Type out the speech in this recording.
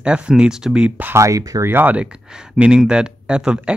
F needs to be pi periodic, meaning that f of